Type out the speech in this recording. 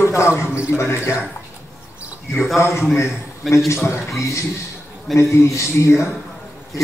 Γιορτάζουμε την Παναγιά; Τη γιορτάζουμε με τις παρακλήσεις, με την νηστεία.